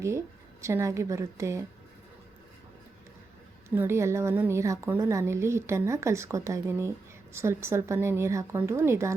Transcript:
ಚೆನ್ನಾಗಿ ಬರುತ್ತೆ. ನೋಡಿ, ಎಲ್ಲವನ್ನು ನೀರು ಹಾಕ್ಕೊಂಡು ನಾನಿಲ್ಲಿ ಹಿಟ್ಟನ್ನು ಕಲಿಸ್ಕೊತಾ ಇದ್ದೀನಿ. ಸ್ವಲ್ಪ ಸ್ವಲ್ಪನೇ ನೀರು ಹಾಕ್ಕೊಂಡು ನಿಧಾನ.